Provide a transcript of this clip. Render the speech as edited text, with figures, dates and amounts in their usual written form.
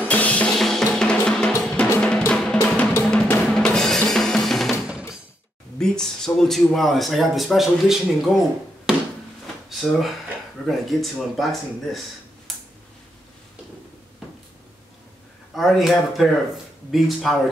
Beats Solo 2 Wireless. I got the special edition in gold. So we're gonna get to unboxing this. I already have a pair of Beats Power